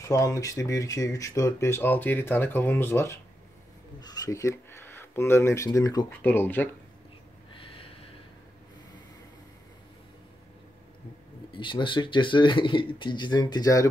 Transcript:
Şu anlık işte 1, 2, 3, 4, 5, 6, 7 tane kabımız var. Şu şekil. Bunların hepsinde mikrokurtlar olacak. İşin açıkçası ticari.